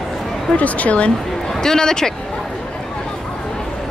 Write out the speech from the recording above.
We're just chilling. Do another trick.